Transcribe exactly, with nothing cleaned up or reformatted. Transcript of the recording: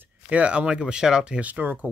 Yeah, I wanna give a shout out to Historical.